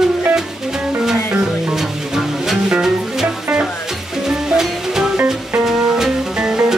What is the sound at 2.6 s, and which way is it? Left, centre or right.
Music, centre.